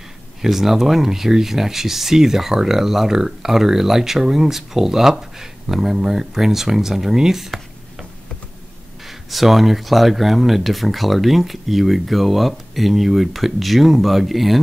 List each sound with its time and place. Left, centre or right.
0.4 s speech: centre
9.0 s speech: centre